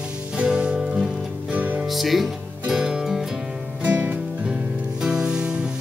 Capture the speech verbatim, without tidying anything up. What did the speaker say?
See?